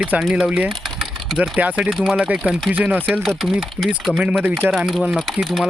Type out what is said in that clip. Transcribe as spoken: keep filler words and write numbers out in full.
चाळणी लावली आहे. जर त्यासाठी तुम्हाला काही कन्फ्युजन असेल तर तुम्ही प्लीज कमेंटमध्ये विचारा, आम्ही तुम्हाला नक्की तुम्हाला.